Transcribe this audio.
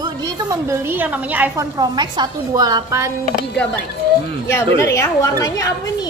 Dia itu membeli yang namanya iPhone Pro Max 128 GB. Ya benar ya. Warnanya apa nih?